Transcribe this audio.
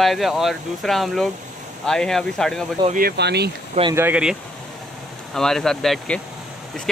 आए थे और दूसरा हम लोग आए हैं अभी 9:30 बजे। तो अभी ये पानी को एंजॉय करिए हमारे साथ बैठ के। इसके।